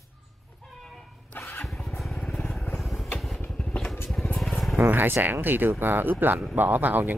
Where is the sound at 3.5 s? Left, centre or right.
Centre.